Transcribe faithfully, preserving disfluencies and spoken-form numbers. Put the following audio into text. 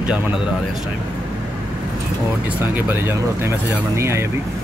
जानवर नज़र आ रहे हैं इस टाइम, और जिस तरह के बड़े जानवर होते हैं वैसे जानवर नहीं आए अभी।